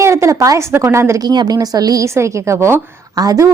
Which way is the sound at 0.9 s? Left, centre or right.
Right.